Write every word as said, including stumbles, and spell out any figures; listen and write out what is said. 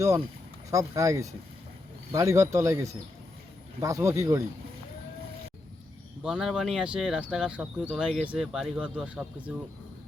জন সব খাওয়া গেছে, বাড়িঘর তলায় গেছে, বাঁচবো কী করি? বন্যার পানি আসে, রাস্তাঘাট সব কিছু তলায় গেছে, বাড়িঘর দুয়ার সব কিছু।